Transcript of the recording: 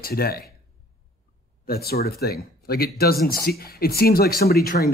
Today. That sort of thing. Like it doesn't see, it seems like somebody trying to